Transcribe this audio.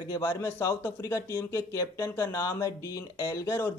के बारे में। South Africa team के कैप्टन का नाम है डीन एल्गर और।